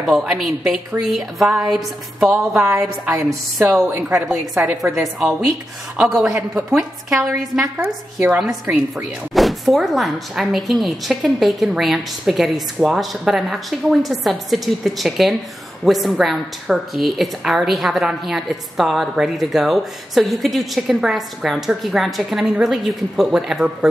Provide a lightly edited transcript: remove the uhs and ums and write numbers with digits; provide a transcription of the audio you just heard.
I mean, bakery vibes, fall vibes. I am so incredibly excited for this all week. I'll go ahead and put points, calories, macros here on the screen for you. For lunch, I'm making a chicken bacon ranch spaghetti squash, but I'm actually going to substitute the chicken with some ground turkey. I already have it on hand. It's thawed, ready to go. So you could do chicken breast, ground turkey, ground chicken. I mean, really, you can put whatever